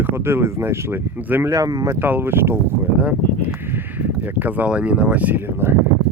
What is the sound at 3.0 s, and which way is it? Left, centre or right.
Speech, right.